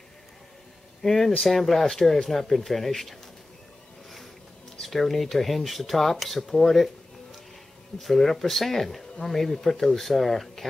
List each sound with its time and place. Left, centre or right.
1.0 s speech: centre
4.7 s speech: centre
8.0 s speech: centre